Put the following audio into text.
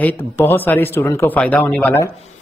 बहुत सारे स्टूडेंट को फायदा होने वाला है।